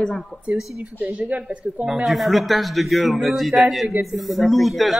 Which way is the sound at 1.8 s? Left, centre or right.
Centre.